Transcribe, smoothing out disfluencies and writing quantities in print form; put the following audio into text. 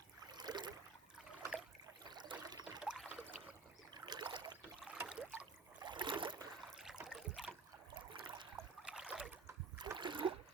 (no speech)